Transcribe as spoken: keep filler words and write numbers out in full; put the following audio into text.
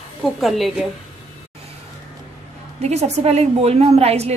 Cook कर लेंगे। देखिए, सबसे पहले एक बोल में हम राइस ले।